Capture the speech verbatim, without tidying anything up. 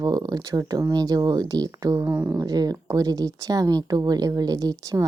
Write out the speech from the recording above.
ছোটো মেজো বৌদি একটু করে দিচ্ছে, আমি একটু বলে বলে দিচ্ছি।